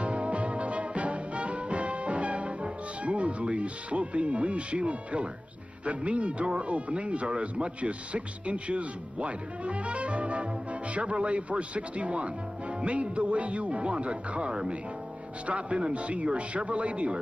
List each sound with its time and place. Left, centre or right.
0.0 s music: right
5.9 s speech: right